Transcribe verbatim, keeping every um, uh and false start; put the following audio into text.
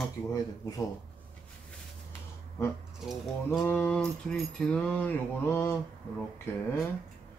끼고 해야 돼. 무서워. 네, 요거는 트리니티는 요거는 이렇게.